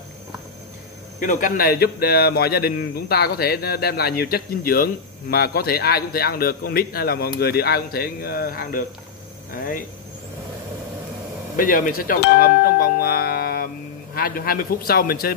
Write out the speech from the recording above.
Cái nồi canh này giúp mọi gia đình chúng ta có thể đem lại nhiều chất dinh dưỡng mà có thể ai cũng thể ăn được, con nít hay là mọi người đều ai cũng thể ăn được. Đấy. Bây giờ mình sẽ cho vào hầm trong vòng 20 phút sau mình sẽ.